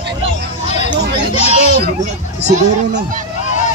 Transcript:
Ang kalmado, siguro na.